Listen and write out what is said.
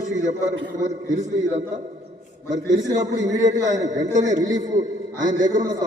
చెప్పారు, ముఖ్యమంత్రి తెలుసు ఇదంతా. మరి తెలిసినప్పుడు ఇమీడియట్ గా ఆయన వెంటనే రిలీఫ్ ఆయన దగ్గర ఉన్న.